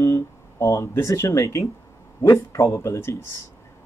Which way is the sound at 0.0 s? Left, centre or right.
Left.